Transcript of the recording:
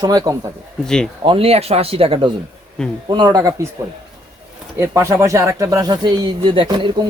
সময় কম থাকে। জি। অনলি 180 টাকা ডজন, 15 টাকা পিস পড়ে। এর পাশাপাশি আরেকটা ব্রাশ আছে, এই যে দেখেন এরকম।